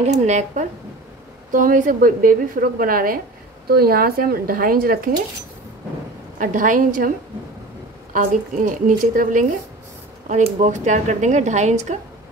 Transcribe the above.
हम नेक पर, तो हम इसे बेबी फ्रॉक बना रहे हैं, तो यहाँ से हम 2.5 इंच रखेंगे और 2.5 इंच हम आगे नीचे की तरफ लेंगे और एक बॉक्स तैयार कर देंगे 2.5 इंच का।